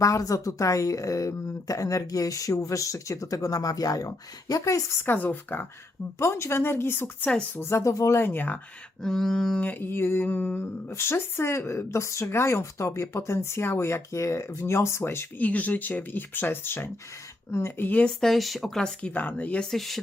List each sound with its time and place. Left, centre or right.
0.0 s speech: left
5.0 s speech: left
6.1 s speech: left
7.8 s speech: left
9.0 s speech: centre
9.6 s speech: left
15.4 s speech: left
18.2 s speech: centre
18.8 s speech: centre
19.5 s speech: centre